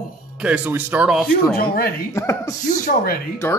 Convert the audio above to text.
Okay, so we start off strong. Huge already. Huge already. Start